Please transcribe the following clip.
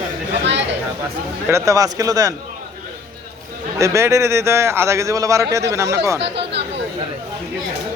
এটা তো 5 কিলো দেন। এই বেডের দিতে হয় আধা কেজি বলে 12 টাকা দিবেন আপনি কোন?